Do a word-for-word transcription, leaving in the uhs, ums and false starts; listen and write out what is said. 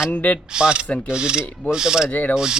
Hundred percent কেউ যদি বলতে পারে যে এটা।